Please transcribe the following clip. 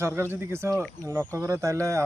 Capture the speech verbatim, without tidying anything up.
সরকার যদি কিছু লক্ষ্য করে তাহলে।